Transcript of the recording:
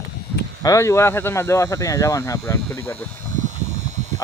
હવે હજી ઓલા ખેતરમાં દવા છાંટી જવાનું છે આપણે થોડીક વાર પછી.